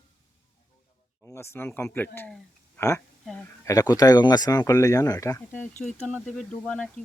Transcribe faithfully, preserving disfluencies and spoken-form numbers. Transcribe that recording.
গঙ্গা স্নান কমপ্লিট? হ্যাঁ, এটা কোথায় গঙ্গা স্নান করলে জানো এটা? এটা চৈতন্যদেবের ডোবা নাকি।